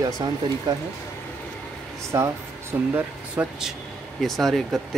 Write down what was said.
आसान तरीका है, साफ सुंदर स्वच्छ ये सारे गत्ते।